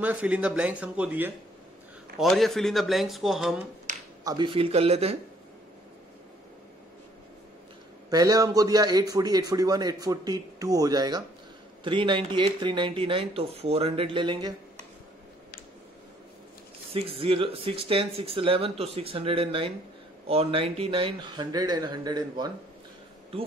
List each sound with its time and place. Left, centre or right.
0.0 s speech: centre
4.2 s speech: centre
8.1 s a man's voice: centre
16.9 s speech: right